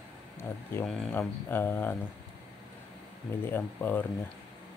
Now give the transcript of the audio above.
At yung milliamp hour niya.